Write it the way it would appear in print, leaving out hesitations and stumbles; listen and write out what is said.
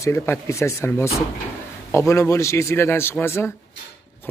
Подписаться bosib, obuna bo'lish esinglardan chiqmasin.